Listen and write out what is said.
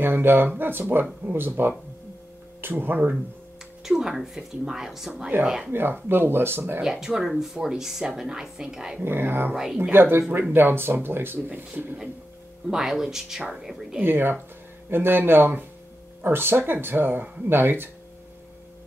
And that's about, it was about 200. 250 miles, something like that. Yeah, a little less than that. Yeah, 247, I think I remember writing down. We got that written down someplace. We've been keeping a mileage chart every day. Yeah. And then our second night,